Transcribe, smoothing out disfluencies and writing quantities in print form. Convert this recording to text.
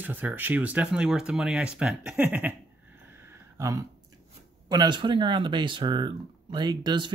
With her, she was definitely worth the money I spent. When I was putting her on the base, her leg does